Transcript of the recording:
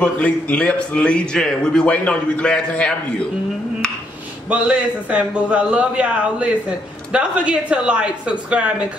Lips Legion. We be waiting on you. We glad to have you. Mm-hmm. But listen, Sammy Boots, I love y'all. Listen, don't forget to like, subscribe, and